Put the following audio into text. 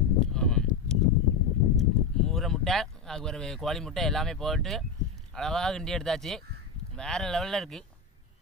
மூரை முட்டை, அதுக்கு ஒரு கோழி முட்டை எல்லாமே போட்டு அழகாக கிண்டி எடுத்தாச்சு. வேறு லெவலில் இருக்குது.